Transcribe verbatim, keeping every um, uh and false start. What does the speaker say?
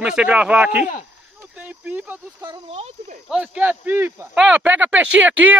Comecei a gravar aqui. Não tem pipa dos caras no alto, velho. Ô, isso que é pipa? Ó, pega peixinho aqui,